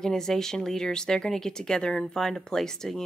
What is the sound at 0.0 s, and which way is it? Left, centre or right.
A woman's voice, centre.